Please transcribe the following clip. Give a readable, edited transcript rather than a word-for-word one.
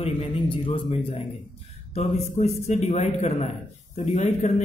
Remaining zeros मिल जाएंगे। तो अब इसको इससे डिवाइड करना है, तो डिवाइड करने।